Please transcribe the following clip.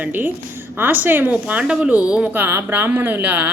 ఆశ్రయము పాండవులు ఒక బ్రాహ్మణుల.